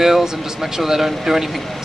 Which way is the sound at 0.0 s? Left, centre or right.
Centre.